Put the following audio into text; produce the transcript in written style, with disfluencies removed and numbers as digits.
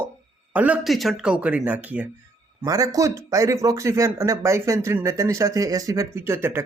અલગથી છંટકાવ કરી નાખીએ. મારે ખુદ પાયરીપ્રોક્સીફેન અને બાયફેન્થ્રીન ને તેની સાથે એસીફેટ 75%